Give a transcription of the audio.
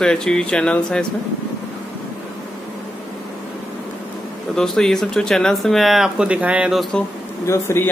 HU channels हैं इसमें। तो दोस्तों ये सब जो चैनल्स मैं आपको दिखाए हैं दोस्तों, जो फ्री।